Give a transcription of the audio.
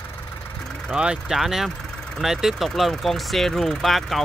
Rồi chào anh em, hôm nay tiếp tục lên một con xe rù ba cầu.